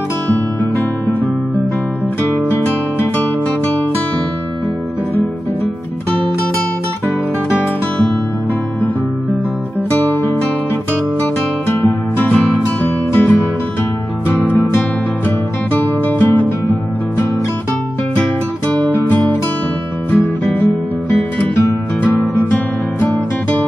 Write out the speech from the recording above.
(no speech)